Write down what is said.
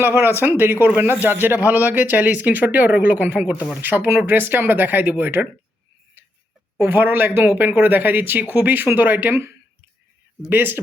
লাভার আছেন, দেরি করবেন না, যার যেটা ভালো লাগে চাইলে স্ক্রিনশট দিয়ে অর্ডারগুলো কনফার্ম করতে পারেন। সম্পূর্ণ ড্রেসটা আমরা দেখাই দিব। এটার ওভারঅল একদম ওপেন করে দেখাই দিচ্ছি। খুবই সুন্দর আইটেম, বেস্ট।